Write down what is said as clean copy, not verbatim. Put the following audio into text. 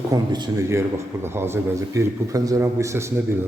Kombi üçün də yeri bax burada hazır vəziyyət. Bir bu pəncərənin bu hissəsində, bir də.